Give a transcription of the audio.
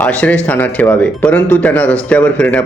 आश्रयस्थानात ठेवावे, परंतु त्यांना रस्त्यावर फिरण्या.